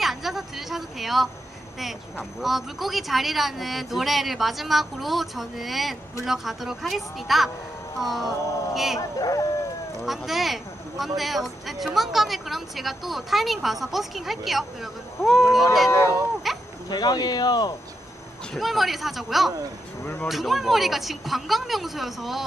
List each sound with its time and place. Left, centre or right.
0.0 s a sound: centre
2.4 s speech: centre
9.2 s speech: left
10.0 s speech: centre
16.5 s a sound: centre
16.9 s speech: left
18.6 s speech: centre